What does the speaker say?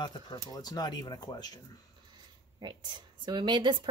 Not the purple. It's not even a question. Right. So we made this